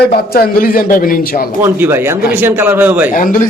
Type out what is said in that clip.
বাচ্চা অ্যান্ডালুসিয়ান পাবেন ইনশাআল্লাহ। কোন কি ভাই, ইন্দোনেশিয়ান কালার ভাই? ভাই। অ্যান্ডালুসিয়ান।